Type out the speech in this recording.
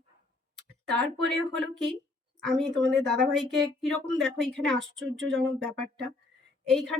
তারপরে হলো কি, আমি তোমাদের দাদাভাইকে কীরকম দেখো এখানে আশ্চর্যজনক ব্যাপারটা, এইখানে।